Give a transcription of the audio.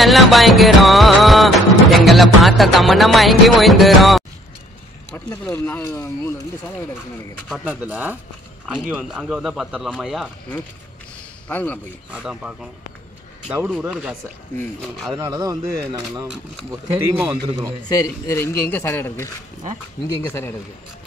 எல்லாம் பயங்கரம், எங்களை பார்த்த தமன்னா மயங்கி ஓய்ந்துரும். பட்டணத்தில் ஒரு 4 3 2 சாலை கடை இருக்குன்னு நினைக்கிறேன். பட்டணத்தில் அங்கேயும் வந்து அங்கே வந்தால் பார்த்துடலாமா ஐயா? பாருங்களேன் போய். அதான் பார்க்கணும். தவிடு ஊரா இருக்கு ஆசை. அதனால தான் வந்து நாங்கள்லாம் டீமாக வந்திருக்கிறோம். சரி சரி, இங்கே எங்கே சாலை கடை இருக்குது? இங்கே எங்கே சாலை கடை இருக்குது?